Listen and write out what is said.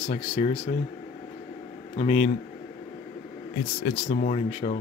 It's like, seriously? I mean, it's the morning show.